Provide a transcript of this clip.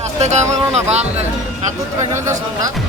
আস্তে কাম করো না বাল। এত তো।